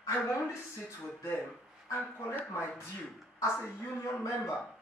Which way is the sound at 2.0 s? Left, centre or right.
Left.